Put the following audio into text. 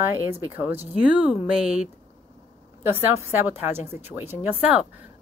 Is because you made the self-sabotaging situation yourself.